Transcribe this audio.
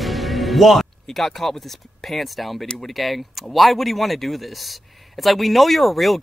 1. He got caught with his pants down, Biddy Woody Gang. Why would he want to do this? It's like, we know you're a real